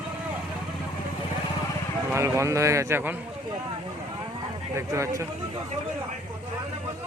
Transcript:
মাল বন্ধ হয়ে গেছে এখন, দেখতে পাচ্ছ।